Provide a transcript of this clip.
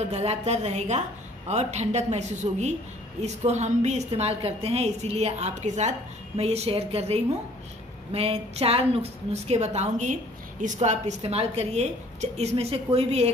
गला तर रहेगा और ठंडक महसूस होगी। इसको हम भी इस्तेमाल करते हैं, इसीलिए आपके साथ मैं ये शेयर कर रही हूँ। मैं 4 नुस्खे बताऊंगी, इसको आप इस्तेमाल करिए। इसमें से कोई भी एक।